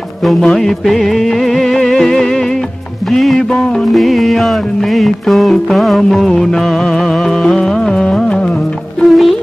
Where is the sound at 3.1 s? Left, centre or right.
Centre.